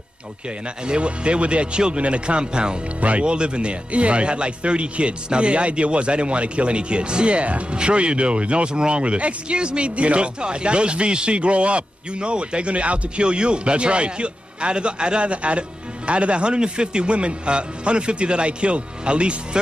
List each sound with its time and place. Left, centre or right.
0.8 s a man's voice: right